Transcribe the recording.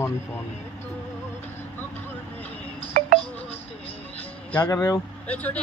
Phone क्या कर रहे हो?